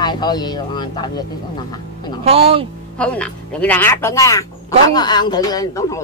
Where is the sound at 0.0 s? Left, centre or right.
Centre.